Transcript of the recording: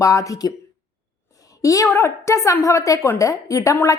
ബാധിക്കും. ഈ ഒരൊറ്റ സംഭവത്തെ കൊണ്ട് ഇടമുള.